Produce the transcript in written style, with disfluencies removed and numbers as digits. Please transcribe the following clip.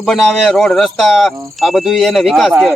બનાવે, રોડ રસ્તા, આ બધું એને વિકાસ કહેવાય.